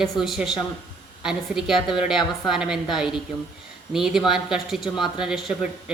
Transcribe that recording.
സുവിശേഷം അനുസരിക്കാത്തവരുടെ അവസാനം എന്തായിരിക്കും? നീതിമാൻ കഷ്ടിച്ചു മാത്രം.